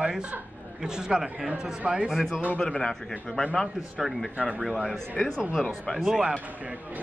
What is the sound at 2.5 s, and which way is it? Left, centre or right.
Speech, centre.